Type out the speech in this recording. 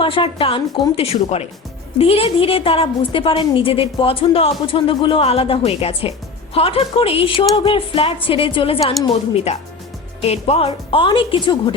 ভালোবাসার টান কমতে শুরু করে। ধীরে ধীরে তারা বুঝতে পারেন নিজেদের পছন্দ অপছন্দগুলো আলাদা হয়ে গেছে। হঠাৎ করেই সৌরভের ফ্ল্যাট ছেড়ে চলে যান মধুমিতা। এরপর অনেক কিছু ঘটে।